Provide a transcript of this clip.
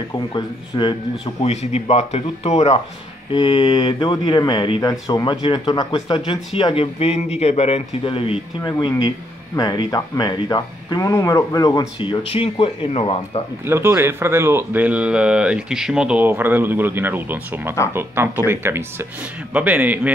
Comunque su cui si dibatte tuttora, e devo dire merita, insomma, gira intorno a questa agenzia che vendica i parenti delle vittime, quindi merita, merita. Primo numero ve lo consiglio, 5,90. L'autore è il fratello del il Kishimoto, fratello di quello di Naruto, insomma, tanto, tanto per capisse. Va bene.